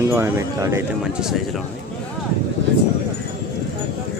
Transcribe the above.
కాడ అయితే మంచి సైజులో ఉన్నాయి.